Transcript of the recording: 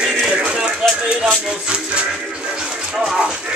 Maybe attempt I made on those.